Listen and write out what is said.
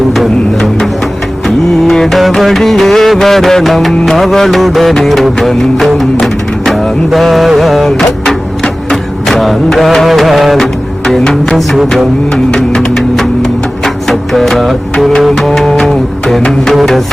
സുഗന്ധം. ഈ ഇടവഴിയേ വരണം അവളുടെ നിർബന്ധം. ഭ്രാന്തായാൽ ഭ്രാന്തായാൽ എന്തു സുഖം, സക്കറാത്തുൽ മൗത്തെന്തു.